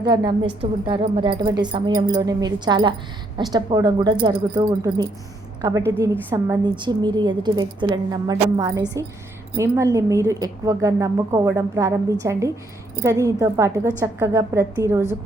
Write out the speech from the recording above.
నమ్మేస్తూ ఉంటారో మరి అటువంటి సమయంలోనే మీరు చాలా నష్టపోవడం కూడా జరుగుతూ ఉంటుంది. కాబట్టి దీనికి సంబంధించి మీరు ఎదుటి వ్యక్తులను నమ్మడం మానేసి మిమ్మల్ని మీరు ఎక్కువగా నమ్ముకోవడం ప్రారంభించండి. ఇక దీనితో పాటుగా చక్కగా ప్రతిరోజు.